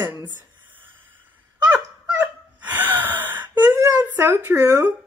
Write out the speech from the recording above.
Isn't that so true?